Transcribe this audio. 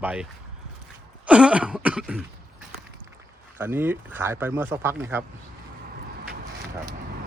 ใบ อันนี้ขายไปเมื่อสักพักนี่ครับ ครับ